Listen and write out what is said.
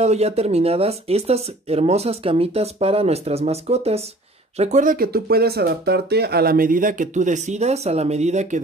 Ya terminadas estas hermosas camitas para nuestras mascotas. Recuerda que tú puedes adaptarte a la medida que tú decidas, a la medida que